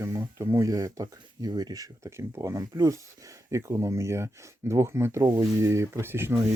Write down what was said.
Тому я так і вирішив таким планом. Плюс економія двохметрової просічної.